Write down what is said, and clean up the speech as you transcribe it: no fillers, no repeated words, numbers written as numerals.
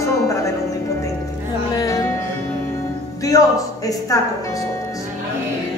Sombra del Omnipotente. Amén. Dios está con nosotros.